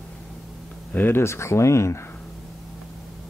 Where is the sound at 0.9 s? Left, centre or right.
Left.